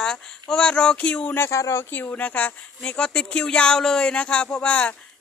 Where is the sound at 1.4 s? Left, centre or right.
Left.